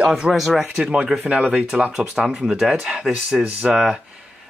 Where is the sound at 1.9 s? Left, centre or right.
Centre.